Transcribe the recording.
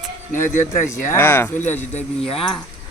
நேற்று எடுத்தாச்சு. சொல்லியாச்சு டப்பிங்க.